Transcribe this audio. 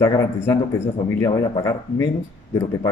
Está garantizando que esa familia vaya a pagar menos de lo que paga.